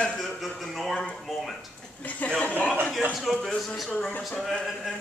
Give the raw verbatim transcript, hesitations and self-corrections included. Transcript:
The, the, the norm moment. You know, walking into a business or room or something, and, and